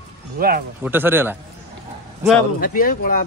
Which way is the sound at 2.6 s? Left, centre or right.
Left.